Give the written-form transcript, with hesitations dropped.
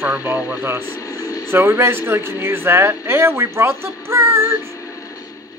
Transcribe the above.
Furball with us. So we basically can use that. And we brought the bird!